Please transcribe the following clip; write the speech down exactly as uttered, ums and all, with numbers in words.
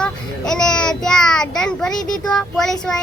એને ત્યાં દંડ ભરી દીધો પોલીસ.